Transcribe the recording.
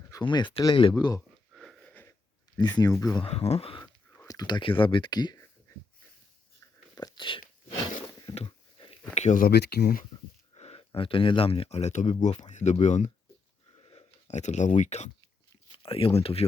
Słomy jest tyle, ile było. Nic nie ubywa. O, tu takie zabytki. Patrzcie. Ja tu jakie zabytki mam. Ale to nie dla mnie, ale to by było fajnie do on. Ale to dla wujka. Ale ja bym to wziął.